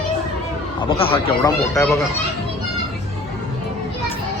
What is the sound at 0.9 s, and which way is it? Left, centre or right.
Speech, centre.